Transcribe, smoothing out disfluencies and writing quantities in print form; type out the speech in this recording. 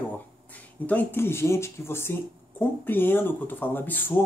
Então é inteligente que você compreenda o que eu estou falando, absorva.